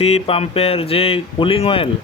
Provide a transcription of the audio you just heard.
পাম্পের যে cooling oil.